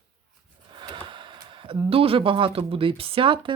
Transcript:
Дуже багато буде і псяти.